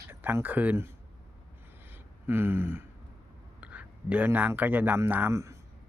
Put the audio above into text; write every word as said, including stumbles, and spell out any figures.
ทั้งคืน อืม เดี๋ยวนางก็จะดำน้ำ